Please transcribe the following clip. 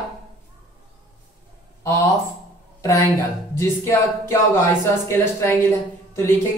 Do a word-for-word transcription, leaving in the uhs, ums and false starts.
Of triangle, जिसके क्या होगा, आइसोस्केलस ट्रायंगल है, तो लिखेंगे।